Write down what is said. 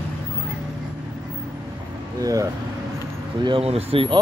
Yeah. So y'all want to see.